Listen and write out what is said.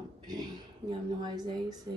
ꯌꯥꯝ ꯅꯨꯡꯉꯥꯏꯖꯩ꯫